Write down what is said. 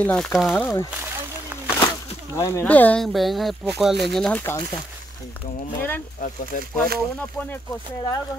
La cara, ve. Bien, ven, ese poco de leña les alcanza. Y como vamos a cocer cuando uno pone a cocer algo,